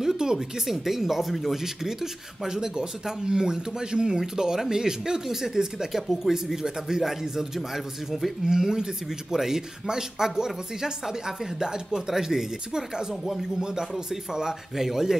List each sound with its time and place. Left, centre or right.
0.0 s a sound: centre
0.7 s speech: centre
1.6 s speech: centre
8.5 s speech: centre
13.2 s speech: centre
13.6 s speech: centre